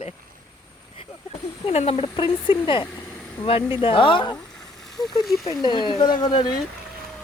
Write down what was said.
ഇങ്ങനെ നമ്മുടെ പ്രിൻസിന്റെ വണ്ടിതാ കുഞ്ഞിപ്പെണ്ണ്.